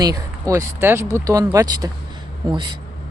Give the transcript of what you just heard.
Ось теж бутон, бачите? Ось.